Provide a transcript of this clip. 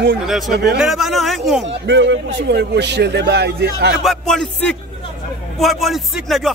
Nenel pa nan anyen k wong. Men yo souvan repwoche l de bagay de ak. E pa politik. Pou politik nèg yo.